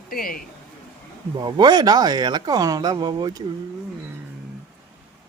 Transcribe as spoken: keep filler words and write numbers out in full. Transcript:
ബോബോയടാ, ഇളക്കമാണോടാ ബോബോയ്ക്ക്. ഉം.